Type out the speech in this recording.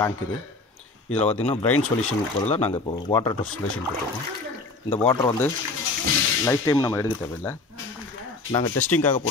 Tank இது. இதில் பார்த்திங்கன்னா பிரைன் சொல்யூஷனுக்கு பதிலாக நாங்கள் இப்போது வாட்டர் சொல்யூஷன் கொடுத்துருக்கோம். இந்த வாட்டர் வந்து லைஃப் டைம் நம்ம எடுக்க தேவையில்லை. நாங்கள் டெஸ்டிங்காக.